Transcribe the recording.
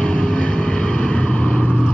(no speech)